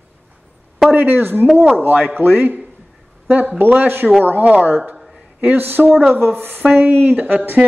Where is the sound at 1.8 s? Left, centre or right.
Right.